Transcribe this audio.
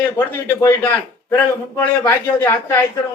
கொடுத்து விட்டு போயிட்டான். பிறகு முன்போலே பாக்கியவதி அத்த ஐஸ்வரம்.